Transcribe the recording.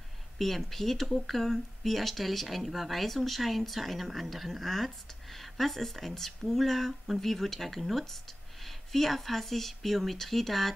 BMP-Drucke, wie erstelle ich einen Überweisungsschein zu einem anderen Arzt, was ist ein Spooler und wie wird er genutzt, wie erfasse ich Biometriedaten.